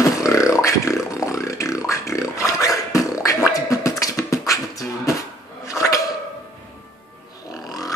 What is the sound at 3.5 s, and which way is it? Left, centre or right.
Beatboxing, left.